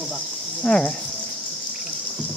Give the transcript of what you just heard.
All right.